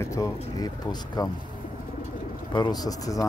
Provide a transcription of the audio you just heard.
И пускам. Първо състезание.